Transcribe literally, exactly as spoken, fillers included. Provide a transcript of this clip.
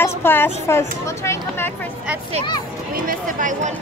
Last class first. We'll try and come back for at six. We missed it by one.